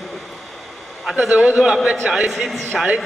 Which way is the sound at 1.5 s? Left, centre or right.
Centre.